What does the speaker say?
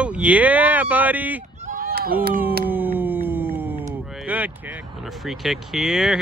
Yeah, buddy. Ooh. Good kick. On a free kick here.